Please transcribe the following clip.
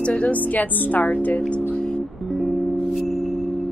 Students get started.